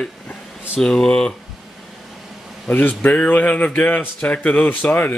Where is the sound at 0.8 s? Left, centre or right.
Centre.